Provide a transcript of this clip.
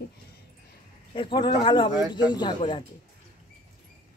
এর ফটোটা ভালো হবে, এদিকেই ঘা করে আছে।